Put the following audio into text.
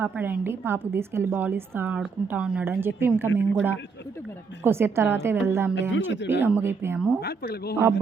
ఆపాడండి. పాపకు తీసుకెళ్ళి బాల్ ఇస్తా ఆడుకుంటా ఉన్నాడు అని చెప్పి ఇంకా మేము కూడా కొద్దిసేపు తర్వాతే వెళ్దాంలే అని చెప్పి గమ్ముగైపోయాము. పాప.